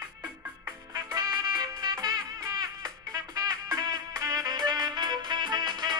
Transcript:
(no speech)